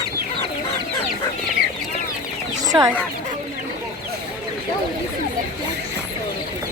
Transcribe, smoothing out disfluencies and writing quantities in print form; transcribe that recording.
Що?